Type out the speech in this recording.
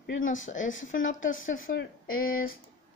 Nasıl? 0.0.